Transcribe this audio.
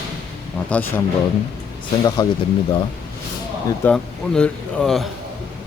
다시 한번 생각하게 됩니다. 일단 오늘.